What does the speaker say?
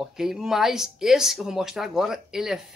Ok? Mas esse que eu vou mostrar agora, ele é